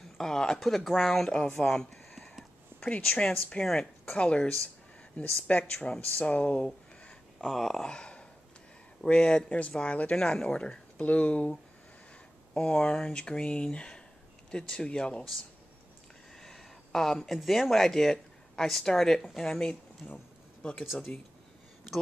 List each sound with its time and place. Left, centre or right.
0.2 s speech: centre; by 6.7 s left
7.3 s speech: centre; by 11.5 s left
12.5 s speech: left
16.3 s speech: centre
20.0 s speech: left